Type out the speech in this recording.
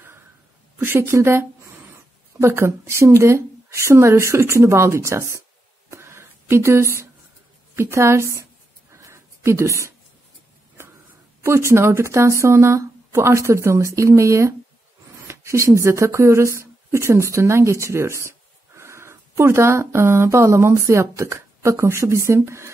Bu şekilde. Bakın şimdi şunları, şu üçünü bağlayacağız. Bir düz, bir ters, bir düz. Bu üçünü ördükten sonra bu artırdığımız ilmeği şişimize takıyoruz. Üçün üstünden geçiriyoruz. Burada bağlamamızı yaptık. Bakın şu bizim.